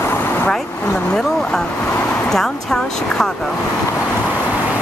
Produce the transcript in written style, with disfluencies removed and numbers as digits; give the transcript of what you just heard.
Right in the middle of downtown Chicago.